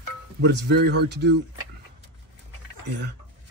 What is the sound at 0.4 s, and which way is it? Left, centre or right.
Speech, right.